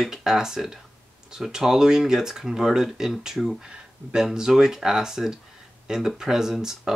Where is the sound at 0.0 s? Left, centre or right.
Centre.